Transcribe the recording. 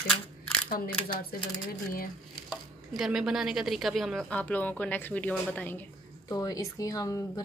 हमने बाज़ार से बने हुए लिए हैं। घर में बनाने का तरीका भी हम आप लोगों को नेक्स्ट वीडियो में बताएंगे। तो इसकी हम।